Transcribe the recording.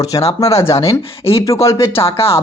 করছেন। আপনারা জানেন এই প্রকল্পের টাকা।